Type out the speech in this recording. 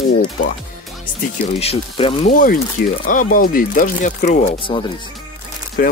Опа! Стикеры еще прям новенькие. Обалдеть, даже не открывал, смотрите. Прям.